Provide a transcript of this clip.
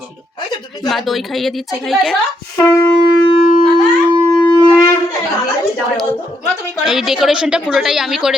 মা দই খাইয়ে দিচ্ছে ভাইকে। এই ডেকোরেশনটা পুরোটাই আমি করে।